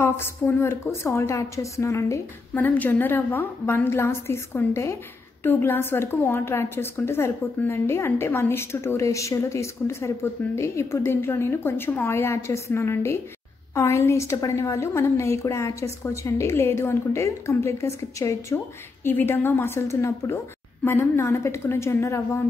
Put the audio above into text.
Half spoon వరకు salt add చేస్తున్నానండి. మనం జొన్న రవ్వ 1 గ్లాస్ తీసుకుంటే 2 గ్లాస్ వరకు వాటర్ యాడ్ చేసుకుంటే సరిపోతుందండి. అంటే 1:2 రేషియోలో తీసుకుంటే సరిపోతుంది. ఇప్పుడు దీంట్లో నేను కొంచెం ఆయిల్ యాడ్ చేస్తున్నానండి. ఆయిల్ని ఇష్టపడని వాళ్ళు మనం నెయ్యి కూడా యాడ్ చేసుకోవచ్చండి. లేదు అనుకుంటే కంప్లీట్గా స్కిప్ చేయొచ్చు. ఈ విధంగా మసులుతున్నప్పుడు మనం నానబెట్టుకున్న జొన్న రవ్వ